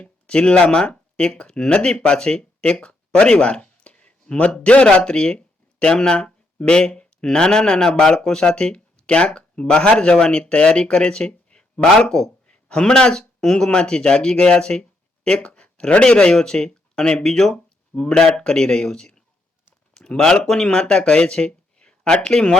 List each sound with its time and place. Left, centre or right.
0.0 s speech: left
19.9 s a sound: centre
20.5 s speech: centre